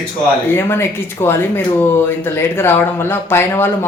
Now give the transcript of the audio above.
ఏమైనా ఎక్కించుకోవాలి. మీరు ఇంత లేట్గా రావడం వల్ల పైన వాళ్ళు.